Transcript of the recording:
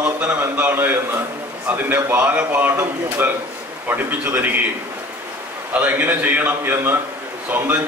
പ്രവർത്തനം എന്താണ് എന്ന് അതിന്റെ ബാലപാഠം മുതൽ പഠിപ്പിച്ചു തരികയും അതെങ്ങനെ ചെയ്യണം എന്ന് സ്വന്തം.